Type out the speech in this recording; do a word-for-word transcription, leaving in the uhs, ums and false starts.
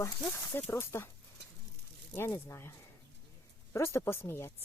Ну, це просто, я не знаю. Просто посміяться.